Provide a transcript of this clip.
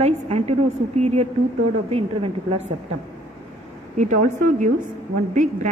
Antero-superior two-thirds of the interventricular septum. It also gives one big branch.